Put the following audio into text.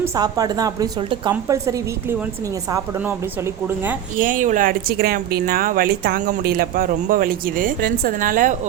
சாப்பாடு தான் அப்படின்னு சொல்லிட்டு compulsory weekly once நீங்கள் சாப்பிடணும் அப்படின்னு சொல்லி கொடுங்க. ஏன் இவ்வளோ அடிச்சுக்கிறேன் அப்படின்னா வலி தாங்க முடியலப்பா, ரொம்ப வலிக்குது ஃப்ரெண்ட்ஸ். அதனால்.